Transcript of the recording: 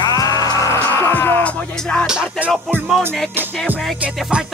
Yo voy a hidratarte los pulmones, que se ve que te falta.